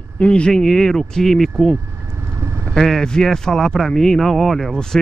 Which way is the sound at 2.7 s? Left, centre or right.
Centre.